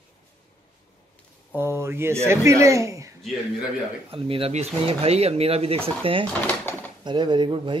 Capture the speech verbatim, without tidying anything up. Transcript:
और ये सेफ भी ले जी, अलमीरा भी आ गई। अलमीरा भी इसमें ये भाई, अलमीरा भी देख सकते हैं। अरे वेरी गुड भाई।